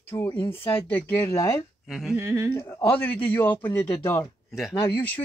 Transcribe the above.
To inside the ger life. Already you opened the door. Now you should.